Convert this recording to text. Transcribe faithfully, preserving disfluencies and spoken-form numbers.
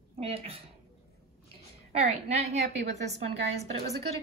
Ugh. All right, not happy with this one, guys, but it was a good